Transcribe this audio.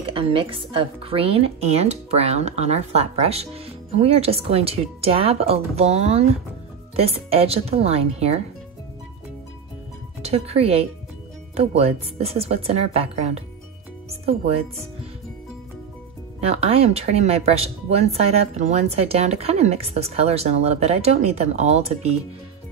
A mix of green and brown on our flat brush, and we are just going to dab along this edge of the line here to create the woods. This is what's in our background. It's the woods. Now I am turning my brush one side up and one side down to kind of mix those colors in a little bit. I don't need them all to be